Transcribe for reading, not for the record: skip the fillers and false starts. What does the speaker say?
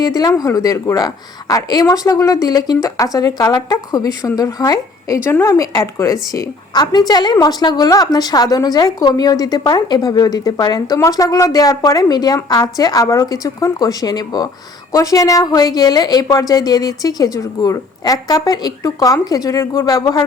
দিয়ে দিলাম হলুদের গুঁড়া। আর এই মশলাগুলো দিলে কিন্তু আচারের কালারটা খুবই সুন্দর হয়, এই জন্য আমি অ্যাড করেছি। আপনি চাইলে মশলাগুলো আপনার স্বাদ অনুযায়ী কমিয়েও দিতে পারেন, এভাবেও দিতে পারেন। তো মশলাগুলো দেওয়ার পরে মিডিয়াম আঁচে আবারও কিছুক্ষণ কষিয়ে নেব। কষিয়ে নেওয়া হয়ে গেলে এই পর্যায়ে দিয়ে দিচ্ছি খেজুর গুড়। 1 কাপের একটু কম খেজুরের গুড় ব্যবহার।